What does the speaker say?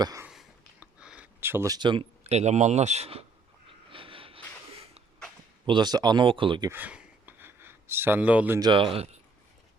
Çalıştığın elemanlar. Burası anaokulu gibi. Senle olunca.